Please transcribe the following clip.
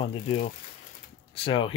Fun to do. So.